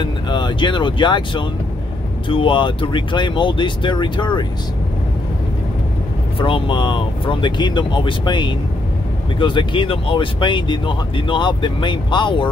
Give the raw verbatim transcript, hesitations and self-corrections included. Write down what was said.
Uh, General Jackson to uh, to reclaim all these territories from uh, from the Kingdom of Spain, because the Kingdom of Spain did not did not have the main power.